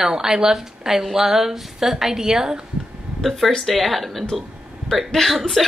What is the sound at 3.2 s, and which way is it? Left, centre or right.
Speech, centre.